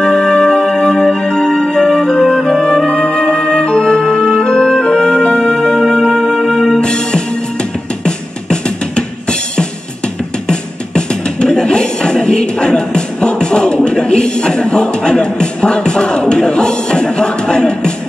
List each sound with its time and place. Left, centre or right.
0.0 s music: left
10.5 s music: left